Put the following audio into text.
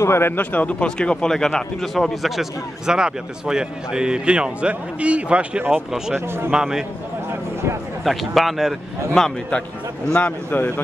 Suwerenność narodu polskiego polega na tym, że Sławomir Zakrzewski zarabia te swoje pieniądze i właśnie, o proszę, mamy taki baner, mamy taki namiot, to